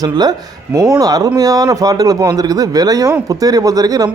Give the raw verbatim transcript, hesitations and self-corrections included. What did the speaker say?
சென்டில் மூணு அருமையான ஃப்ளாட்டுகள் இப்போ வந்திருக்குது. விலையும் புத்தேரியை பொறுத்த வரைக்கும் ரொம்ப.